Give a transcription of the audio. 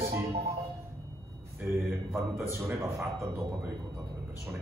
Valutazione va fatta dopo aver incontrato le persone.